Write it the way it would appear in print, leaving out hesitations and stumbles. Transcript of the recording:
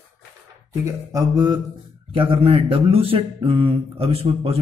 ठीक है। अब क्या करना है, W से अब इसको।